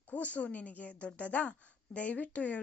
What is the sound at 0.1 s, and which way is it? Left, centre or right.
A woman's voice, left.